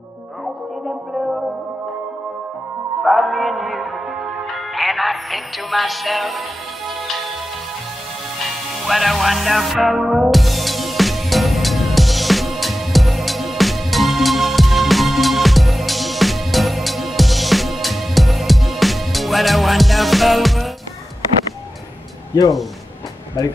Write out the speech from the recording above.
I see them bloom for me and you, and I think to myself, what a wonderful world. What a wonderful world. Yo, balik.